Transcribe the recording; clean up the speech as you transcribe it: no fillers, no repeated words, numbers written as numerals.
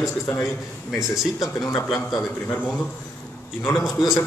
Que están ahí necesitan tener una planta de primer mundo y no lo hemos podido hacer.